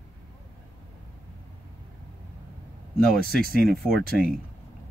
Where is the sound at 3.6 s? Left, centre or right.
Centre.